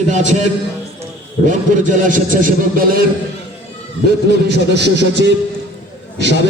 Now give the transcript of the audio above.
আছেন রংপুর জেলা স্বেচ্ছাসেবক দলের বিপ্লবী সদস্য সচিব, সাবেক।